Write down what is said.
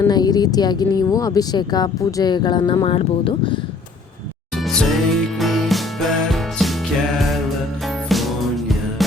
ಈ ರೀತಿಯಾಗಿ ನೀವು ಅಭಿಷೇಕ ಪೂಜೆಗಳನ್ನು ಮಾಡ್ಬೋದು. Take me back to California.